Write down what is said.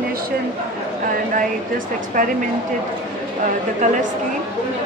And I just experimented the color scheme.